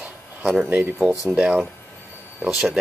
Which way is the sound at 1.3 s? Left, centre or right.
Centre.